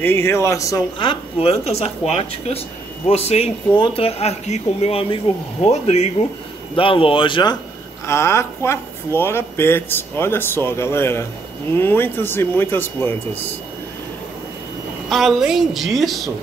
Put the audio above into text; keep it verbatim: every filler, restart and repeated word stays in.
Em relação a plantas aquáticas, você encontra aqui com meu amigo Rodrigo, da loja Aquaflora Pets. Olha só, galera, muitas e muitas plantas. Além disso,